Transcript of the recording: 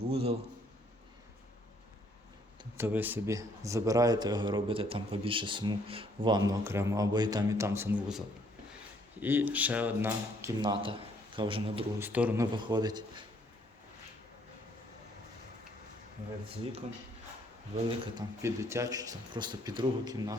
Вузол. Тобто ви собі забираєте його, робите там побільше саму ванну окремо, або і там, і там санвузол. І ще одна кімната, яка вже на другу сторону виходить. Вид з вікон. Велика там під дитячу, там просто під другу кімнату.